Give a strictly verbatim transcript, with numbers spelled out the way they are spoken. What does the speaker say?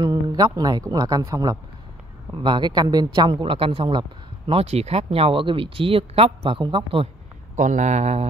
Góc này cũng là căn song lập và cái căn bên trong cũng là căn song lập, nó chỉ khác nhau ở cái vị trí góc và không góc thôi. Còn là.